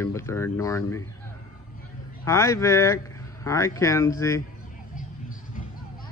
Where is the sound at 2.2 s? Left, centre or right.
Centre.